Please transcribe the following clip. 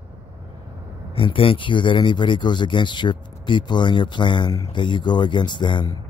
And thank you that anybody goes against your people and your plan, that you go against them.